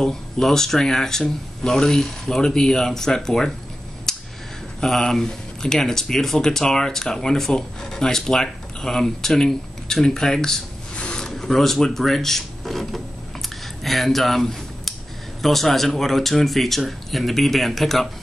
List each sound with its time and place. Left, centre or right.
0.0 s speech: centre
4.1 s a sound: centre
4.8 s speech: centre
11.0 s a sound: left
11.2 s drawer open or close: centre
15.4 s speech: centre